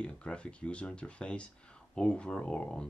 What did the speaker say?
a graphic user interface, over or on